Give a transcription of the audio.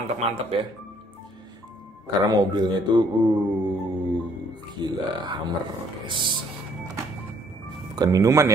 Mantap-mantap ya. Karena mobilnya itu gila, Hummer guys. Bukan minuman ya.